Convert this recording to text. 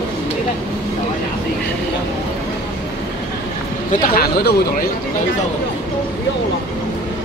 佢得閒佢都會同你收。